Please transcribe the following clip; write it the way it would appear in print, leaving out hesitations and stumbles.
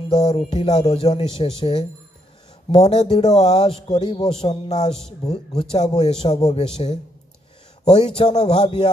উঠিলা রজনী শেষে, মনে দৃঢ় আশ করিব সন্ন্যাস, ঘুচাব এসব বেশে। ওই চন ভাবিয়া।